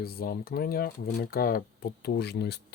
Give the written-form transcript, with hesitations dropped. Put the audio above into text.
Замкнення, виникає потужний.